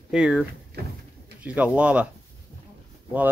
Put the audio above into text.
Here, she's got a lot of